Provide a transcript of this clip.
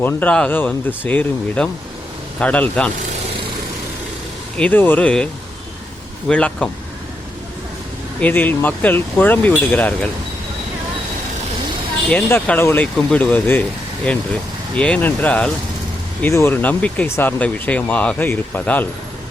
ஒன்றாக வந்து சேரும் இடம் கடல்தான். இது ஒரு விளக்கம். இதில் மக்கள் குழம்பி விடுகிறார்கள், எந்த கடவுளை கும்பிடுவது என்று. ஏனென்றால் இது ஒரு நம்பிக்கை சார்ந்த விஷயமாக இருப்பதால்.